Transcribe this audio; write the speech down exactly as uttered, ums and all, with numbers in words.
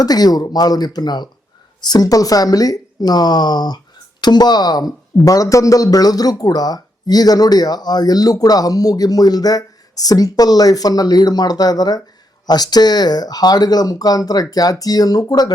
ಜೊತೆಗೆ ಇವರು Malu ನಿಪನಾಳ್ simple family, ತುಂಬ ಬಡತನದಲ್ಲಿ ಬೆಳೆದ್ರೂ ಕೂಡ ಈಗ ನೋಡಿ ಆ ಎಲ್ಲೂ ಕೂಡ ಹಮ್ಮು ಗಿಮ್ಮು ಇಲ್ಲದೆ ಸಿಂಪಲ್ ಲೈಫನ್ನು ಲೀಡ್ ಮಾಡ್ತಾ ಇದ್ದಾರೆ. ಅಷ್ಟೇ ಹಾಡುಗಳ ಮುಖಾಂತರ ಖ್ಯಾತಿಯನ್ನು ಕೂಡ.